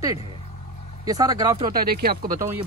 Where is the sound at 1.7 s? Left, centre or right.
Right.